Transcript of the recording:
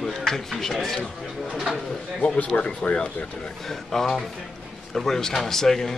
But take a few shots too. What was working for you out there today? Everybody was kind of sagging.